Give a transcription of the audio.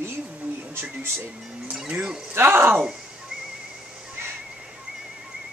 We introduce a new... Oh!